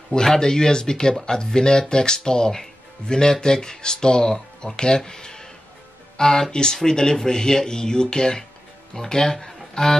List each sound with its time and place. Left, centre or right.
0.1 s speech: centre